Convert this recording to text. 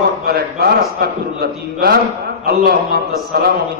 আকবার একবার, আস্তাগফিরুল্লাহ তিনবার, আল্লাহুম্মা আনতাস সালাম।